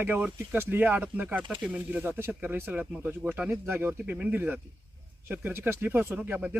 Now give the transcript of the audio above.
जाग्यावरती कसलीही आडत न काढता पेमेंट दिलं जातं शेतकऱ्याला, ही सगळ्यात महत्त्वाची गोष्ट. आणि जागेवरती पेमेंट दिली जाते, शेतकऱ्याची कसलीही फसवणूक यामध्ये.